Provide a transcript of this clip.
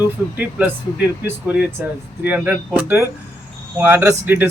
250 plus ₹50 courier charge, 300 போட்டு உங்கள் address details.